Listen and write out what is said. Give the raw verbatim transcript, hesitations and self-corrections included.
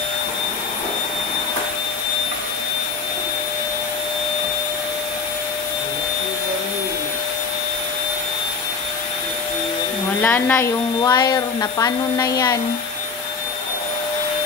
Wala na yung wire. Napano na yan?